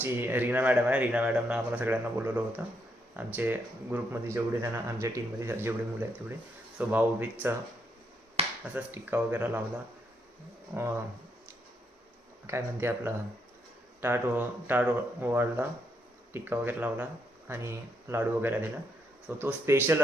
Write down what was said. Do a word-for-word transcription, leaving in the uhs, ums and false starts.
Reena madam आहे, रीना मॅडमनं आम्हाला सगळ्यांना बोलवलं होतं. आमचे ग्रुपमध्ये जेवढे जण, आमच्या टीममध्ये जेवढे मुलं आहेत तेवढे. सो भाऊबीजचा असाच टिक्का वगैरे लावला, अं, काय म्हणते आपला ताट ओ ताट ओवाळला, टिक्का वगैरे लावला आणि लाडू वगैरे दिला. सो तो स्पेशल.